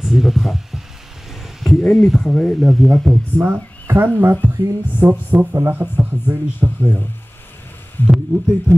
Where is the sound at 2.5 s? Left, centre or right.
Centre.